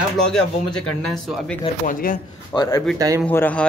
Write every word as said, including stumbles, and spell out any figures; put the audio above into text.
Vlog है, अब वो मुझे करना है। सो अभी घर पहुंच गए और अभी टाइम हो रहा।